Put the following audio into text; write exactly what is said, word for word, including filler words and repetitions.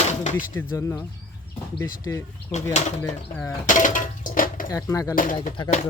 শুধু বৃষ্টির জন্য, বৃষ্টি খুবই আসলে এক নাগালে লাগে থাকার জন্য।